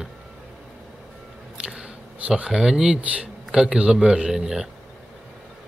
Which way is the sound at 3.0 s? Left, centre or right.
Right.